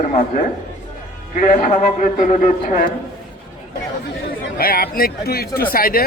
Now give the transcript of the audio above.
মাঝে ক্রীড়া সামগ্রী তুলে দিচ্ছেন। ভাই, আপনি একটু একটু সাইডে।